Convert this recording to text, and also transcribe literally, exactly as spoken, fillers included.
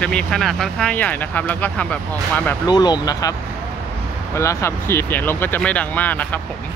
จะมีขนาดค่อนข้างใหญ่นะครับ แล้วก็ทำแบบออกมาแบบลู่ลมนะครับ เวลาขับขี่เสียงลมก็จะไม่ดังมากนะครับผม